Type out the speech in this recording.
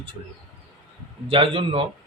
ছিল, যার জন্য।